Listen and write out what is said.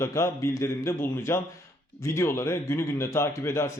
Mutlaka bildirimde bulunacağım. Videoları günü gününe takip ederseniz.